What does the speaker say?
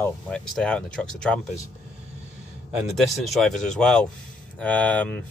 Like, stay out in the trucks, the trampers, and the distance drivers as well.